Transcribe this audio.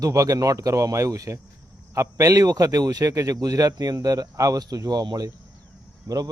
વધુ ભાગે નોટ કરવામાં આવ્યું છે. આ પહેલી વખત એવું છે કે જે ગુજરાતની અંદર આ વસ્તુ જોવા મળી, બરાબર.